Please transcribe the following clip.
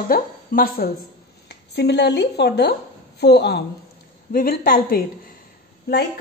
The muscles. Similarly, for the forearm, we will palpate. Like